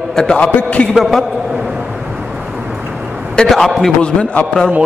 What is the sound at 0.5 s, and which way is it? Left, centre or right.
Speech, left.